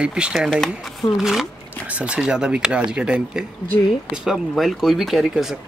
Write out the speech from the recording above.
Stand है ये, सबसे ज़्यादा बिक रहा है आज के टाइम पे। जी। इस पर आप मोबाइल कोई भी कैरी कर सकते।